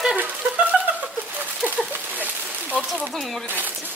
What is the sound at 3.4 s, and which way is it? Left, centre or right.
Speech, right.